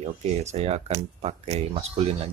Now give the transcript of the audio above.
Oke, saya akan pakai maskulin lagi.